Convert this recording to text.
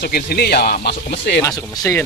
Masukin sini ya masuk ke mesin. Masuk ke mesin.